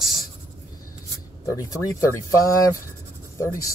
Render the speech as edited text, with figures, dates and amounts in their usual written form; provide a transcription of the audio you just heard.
33, 35, 36.